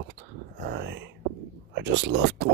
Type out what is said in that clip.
I just love to.